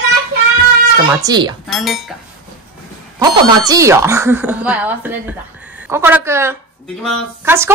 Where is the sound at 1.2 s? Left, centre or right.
Centre.